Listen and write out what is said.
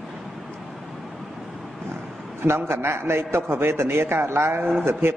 ក្នុងខណៈនៃទុក្ខវេទនាកើតឡើង សភាព